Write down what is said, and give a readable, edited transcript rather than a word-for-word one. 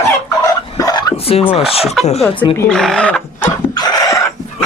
Це важче, так. Да, це Нікого нема.